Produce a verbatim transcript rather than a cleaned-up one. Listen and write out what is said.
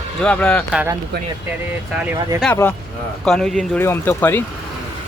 જો આપણા કાકાની દુકાને અત્યારે ચા લેવા જતા આપણા કનુજીની જોડે આમ તો ફરી.